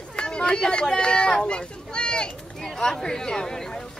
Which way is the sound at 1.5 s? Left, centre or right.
Left.